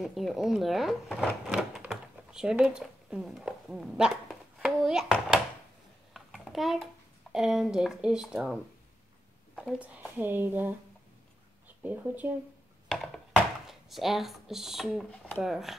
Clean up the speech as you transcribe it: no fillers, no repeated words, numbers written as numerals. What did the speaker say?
Hieronder. Zo doet. Oh ja. Kijk. En dit is dan het hele spiegeltje. Het is echt super.